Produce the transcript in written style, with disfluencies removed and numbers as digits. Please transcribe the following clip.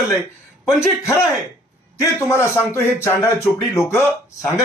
पण जे खरं आहे ते तुम्हाला सांगतो. हे चांडाळ चोपडी लोक सांगत.